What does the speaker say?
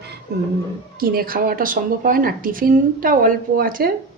কিনে খাওয়াটা সম্ভব হয় না। টিফিনটা অল্প আছে।